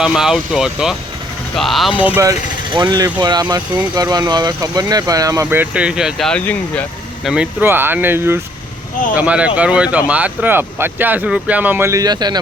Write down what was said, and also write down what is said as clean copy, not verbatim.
આમાં આવતો હતો. તો આ mobile only for આમાં શું કરવાનું હવે ખબર નહીં, પણ આમાં બેટરી છે, ચાર્જિંગ છે. ને મિત્રો, આને યુઝ તમારે કરવો હોય તો માત્ર 50 રૂપિયામાં મળી જશે ને.